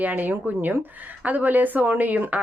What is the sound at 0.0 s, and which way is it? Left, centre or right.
A woman's voice, right.